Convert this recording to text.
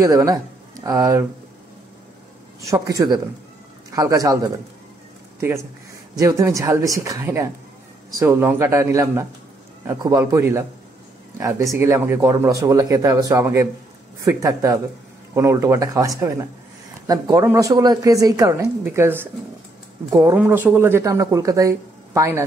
দেবেন, হ্যাঁ, আর সব কিছু দেবেন, হালকা ঝাল দেবেন, ঠিক আছে? যেহেতু আমি ঝাল বেশি খাই না, সো লঙ্কাটা নিলাম না, খুব অল্পই নিলাম। আর বেসিক্যালি আমাকে গরম রসগোল্লা খেতে হবে, সো আমাকে ফিট থাকতে হবে, কোনো উল্টোপাল্টা খাওয়া যাবে না। না, গরম রসগোল্লা ক্রেজ এই কারণে, because গরম রসগোল্লা যেটা আমরা কলকাতায় পাই না।